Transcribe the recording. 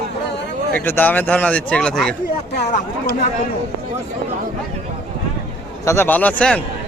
একটু দামের ধারণা দিচ্ছে এগুলো থেকে। চাচা ভালো আছেন?